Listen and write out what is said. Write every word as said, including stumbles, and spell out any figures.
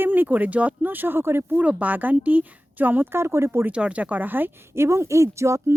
এমনি করে যত্ন সহকারে পুরো বাগানটি চমৎকার করে পরিচর্যা করা হয় এবং এই যত্ন।